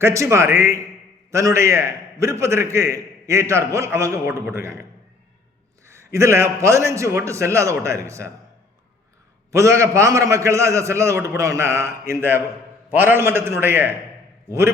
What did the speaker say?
கட்சி மாறி தன்னுடைய விருப்பத்திற்கு ஏற்றாற்போல் அவங்க ஓட்டு போட்டிருக்காங்க. இதில் 15 ஓட்டு செல்லாத ஓட்டாக இருக்குது சார். பொதுவாக பாமர மக்கள் தான் இதை செல்லாத ஓட்டு போடுவாங்கன்னா, இந்த பாராளுமன்றத்தினுடைய